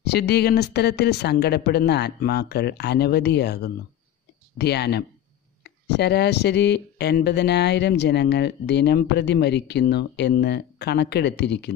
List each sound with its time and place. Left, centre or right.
0.0 s speech: left